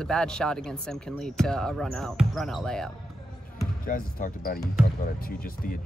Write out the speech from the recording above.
A bad shot against them can lead to a run out layup. Jazz has talked about it. You talked about it too. Just the